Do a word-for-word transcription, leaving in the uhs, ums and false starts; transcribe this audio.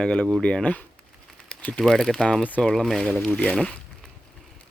മേഖല കൂടിയാണ്. ചുറ്റുപാടൊക്കെ താമസമുള്ള മേഖല കൂടിയാണ്.